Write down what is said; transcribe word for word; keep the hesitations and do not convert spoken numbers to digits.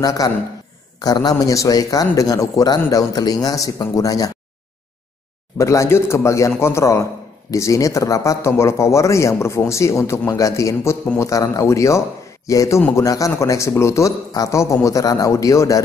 Gunakan karena menyesuaikan dengan ukuran daun telinga si penggunanya. Berlanjut ke bagian kontrol. Di sini terdapat tombol power yang berfungsi untuk mengganti input pemutaran audio, yaitu menggunakan koneksi Bluetooth atau pemutaran audio dari